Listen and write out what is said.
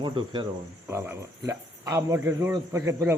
મોઢું ફેરવવાનું. વાહ વાહ વાહ. એટલે આ મોઢે જોડો પછી પેલા.